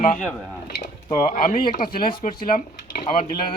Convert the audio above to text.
তো আমি একটা চ্যালেঞ্জ করছিলাম আমার ডিলার।